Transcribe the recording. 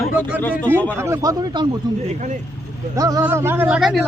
থাকলে কতটি টানবো তুমি? লাগাইনি।